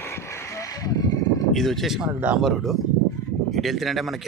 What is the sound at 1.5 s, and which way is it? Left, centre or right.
Speech, centre.